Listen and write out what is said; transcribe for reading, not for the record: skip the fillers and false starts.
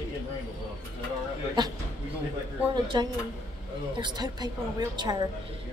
We're in a jam. There's two people in a wheelchair.